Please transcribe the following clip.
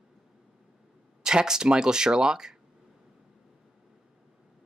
Text Michael Sherlock.